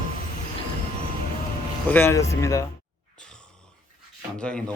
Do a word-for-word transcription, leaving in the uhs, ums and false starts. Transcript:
고생하셨습니다. 안장이 너무.